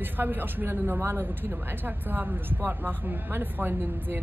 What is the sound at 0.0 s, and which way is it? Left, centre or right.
A man's voice, right.